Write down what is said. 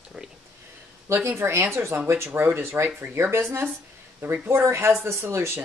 Three. Looking for answers on which road is right for your business? The Reporter has the solution.